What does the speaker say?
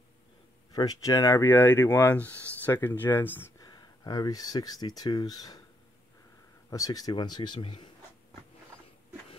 First gen RB81s, second gen RB62s, or 61, excuse me.